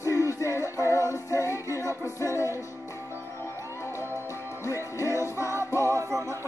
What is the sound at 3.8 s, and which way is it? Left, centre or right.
Music, left.